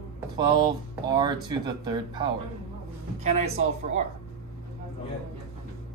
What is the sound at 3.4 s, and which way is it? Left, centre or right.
Speech, centre.